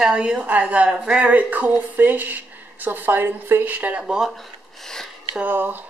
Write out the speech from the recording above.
Tell you, I got a very cool fish. It's a fighting fish that I bought. So.